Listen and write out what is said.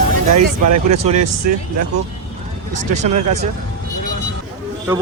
Guys, বারুইপুরে চলে এসেছি, দেখো স্টেশনের কাছে। তো।